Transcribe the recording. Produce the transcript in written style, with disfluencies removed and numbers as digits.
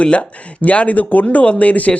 ഇല്ല. ഞാനിത് കൊണ്ടുവന്നതിന് ശേഷം.